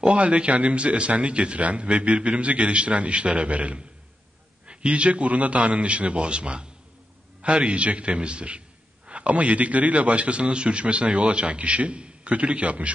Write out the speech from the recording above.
O halde kendimizi esenlik getiren ve birbirimizi geliştiren işlere verelim. Yiyecek uğruna Tanrı'nın işini bozma. Her yiyecek temizdir. Ama yedikleriyle başkasının sürçmesine yol açan kişi kötülük yapmış.